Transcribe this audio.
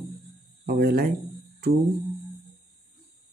अब यसलाई 2।